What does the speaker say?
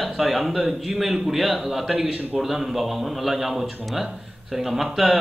Sorry, அந்த Gmail கூடிய authentication கோடு தான் நண்பா வாங்கணும். நல்லா ஞாபகம் வச்சுக்கோங்க, சரிங்களா? மற்ற